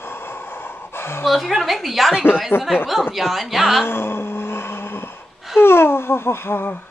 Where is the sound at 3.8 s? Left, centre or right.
Left.